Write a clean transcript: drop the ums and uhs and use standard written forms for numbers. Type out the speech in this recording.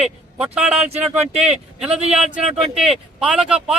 కొట్లాడాల్సినటువంటి, నిలదీయాల్సినటువంటి పాలక.